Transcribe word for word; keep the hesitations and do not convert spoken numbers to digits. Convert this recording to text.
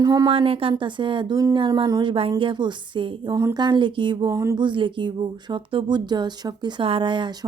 সমানে কান্তাছে, দুনিয়ার মানুষ ভাঙ্গিয়া পড়ছে। অহন কানলে কি হইব, অহন বুঝলে কি হইব, সব তো বুঝছস, সব কিছু আড়ায়া।